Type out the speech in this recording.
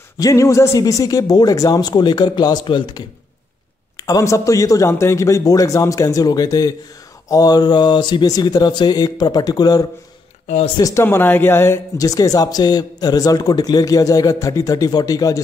ये न्यूज़ है सीबीएसई के बोर्ड एग्जाम्स को लेकर क्लास 12th के। अब हम सब तो ये तो जानते हैं कि भाई board exams cancel हो गए थे और सीबीएसई की तरफ से एक पर्टिकुलर सिस्टम बनाया गया है जिसके हिसाब से रिजल्ट को डिक्लेयर किया जाएगा 30 30 40 का।